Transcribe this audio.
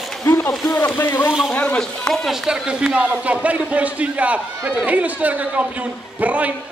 Doet al keurig mee Ronan Hermes. Wat een sterke finale toch bij de boys 10 jaar. Met een hele sterke kampioen Brian.